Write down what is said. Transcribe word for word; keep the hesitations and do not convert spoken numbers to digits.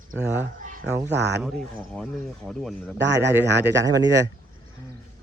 เหรอน่าสงสาร เอาดิขอขอหนึ่งขอด่วน ได้ได้เดี๋ยวหาเดี๋ยวจัดให้วันนี้เลย อืม